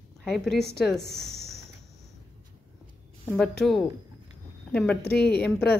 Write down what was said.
High Priestess number 2, number 3 Empress.